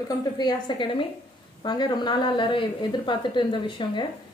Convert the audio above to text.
Welcome to Priya's Academy. வாங்க, ரொம்ப நாளாக எல்லாரும் எதிர்பார்த்துட்டு இருந்த விஷயங்க.